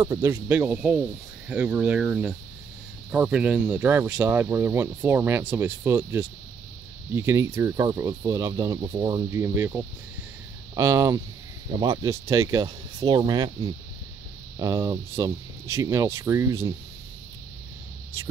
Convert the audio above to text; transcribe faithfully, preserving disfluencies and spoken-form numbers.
There's a big old hole over there in the carpet in the driver's side where there wasn't a floor mat. Somebody's foot just, you can eat through a carpet with a foot. I've done it before in a G M vehicle. Um, I might just take a floor mat and uh, some sheet metal screws and screw.